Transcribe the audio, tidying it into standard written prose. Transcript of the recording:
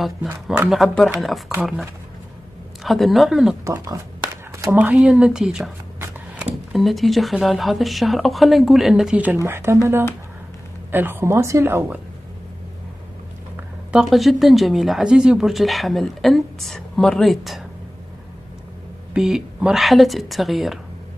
وأن نعبر عن أفكارنا. هذا النوع من الطاقة. وما هي النتيجة؟ النتيجة خلال هذا الشهر، أو خلينا نقول النتيجة المحتملة الخماسي الأول. طاقة جدا جميلة عزيزي برج الحمل، أنت مريت بمرحلة التغيير.